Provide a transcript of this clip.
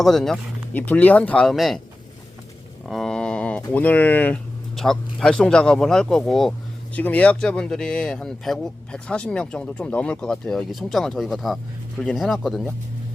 하거든요. 이 분리한 다음에 오늘 발송 작업을 할 거고, 지금 예약자분들이 한 140명 정도 좀 넘을 것 같아요. 이게 송장을 저희가 다 분리를 해놨거든요.